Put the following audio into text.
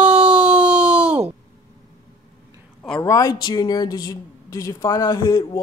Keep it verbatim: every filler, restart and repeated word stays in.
All right, Junior, did you did you find out who it was?